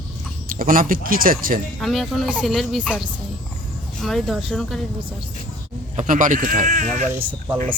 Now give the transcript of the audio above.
এখন আপনি কি চাচ্ছেন? আমি এখন ওই ছেলের বিচার চাই, আমার এই ধর্ষণকারীর বিচার চাই। আপনার বাড়ি কোথায়? আমার বাড়ি হচ্ছে পাল্লা।